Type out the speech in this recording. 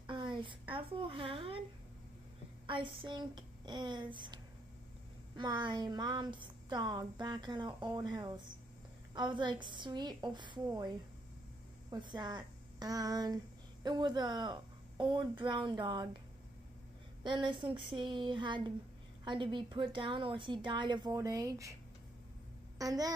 I've ever had, I think, is my mom's dog back in our old house. I was like 3 or 4 with that, and it was a old brown dog. Then I think she had to be put down or she died of old age. And then